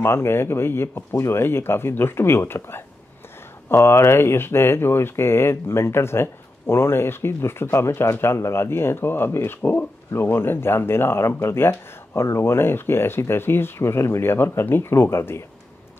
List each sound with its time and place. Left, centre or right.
0.0 s speech: left